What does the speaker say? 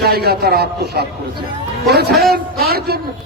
জায়গা তারা আত্মসাৎ করেছেন। কার জন্য?